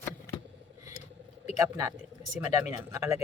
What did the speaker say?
Pick up natin kasi madami nang nakalagay.